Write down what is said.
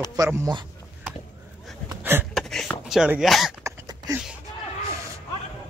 ऊपर चढ़ गया।